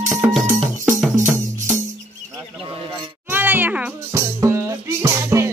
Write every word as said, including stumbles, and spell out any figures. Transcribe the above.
मलाई यहाँ।